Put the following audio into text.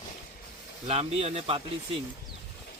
લાંબી અને પાતળી સિંગ.